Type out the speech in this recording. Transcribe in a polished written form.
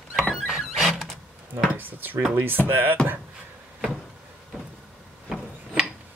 Nice, let's release that.